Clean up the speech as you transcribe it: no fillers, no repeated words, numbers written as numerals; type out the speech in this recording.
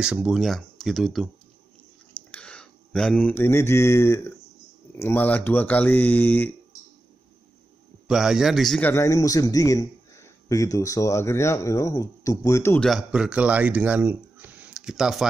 Sembuhnya gitu itu. Dan ini di malah dua kali bahaya di sini karena ini musim dingin begitu. So akhirnya tubuh itu udah berkelahi dengan kita.